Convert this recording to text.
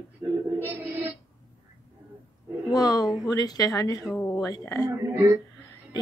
Whoa, what is that? I just like that.